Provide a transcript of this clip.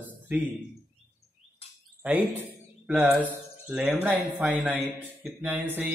3, right, plus lambda infinite कितने ions है?